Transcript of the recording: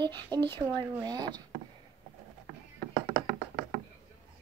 I need some more red.